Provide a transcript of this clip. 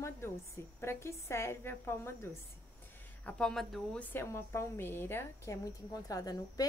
Doce. Para que serve a palma doce? A palma doce é uma palmeira que é muito encontrada no